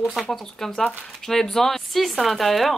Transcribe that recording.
un truc comme ça. J'en avais besoin 6 à l'intérieur.